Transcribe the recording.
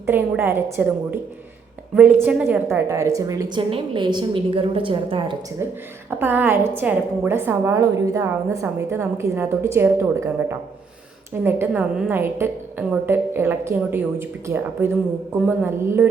ഇത്രയും കൂടെ അരച്ചതും കൂടി വെളിച്ചെണ്ണ ചേർത്തായിട്ടാണ് അരച്ചത്. വെളിച്ചെണ്ണയും ലേശം വിനിഗറും കൂടെ ചേർത്താണ് അരച്ചത്. അപ്പോൾ ആ അരച്ച അരപ്പും കൂടെ സവാള ഒരുവിധം ആവുന്ന സമയത്ത് നമുക്കിതിനകത്തോട്ട് ചേർത്ത് കൊടുക്കാം കേട്ടോ. എന്നിട്ട് നന്നായിട്ട് അങ്ങോട്ട് ഇളക്കി അങ്ങോട്ട് യോജിപ്പിക്കുക. അപ്പോൾ ഇത് മൂക്കുമ്പോൾ നല്ലൊരു